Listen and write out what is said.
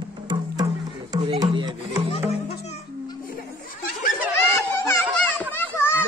पुरै।